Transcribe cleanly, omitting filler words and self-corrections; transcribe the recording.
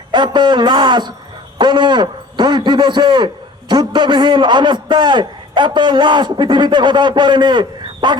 এত লাশ কোন দুইটি দেশে যুদ্ধবিহীন অবস্থায় এত লাশ পৃথিবীতে কোথাও পড়েনি।